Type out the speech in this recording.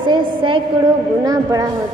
से सैकड़ों गुना बड़ा होता।